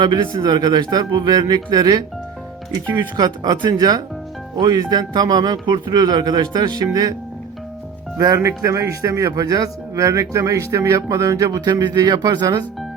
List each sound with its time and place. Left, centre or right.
0.0 s speech: right
4.5 s speech: right
4.8 s speech: right
8.4 s speech: right